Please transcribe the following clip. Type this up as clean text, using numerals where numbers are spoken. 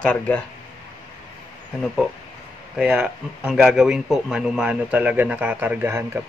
Karga. Ano po? Kaya ang gagawin po, mano-mano talaga nakakargahan.